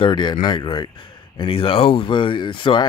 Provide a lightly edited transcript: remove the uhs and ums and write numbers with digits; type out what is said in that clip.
30 at night, right? And he's like, oh, well, so I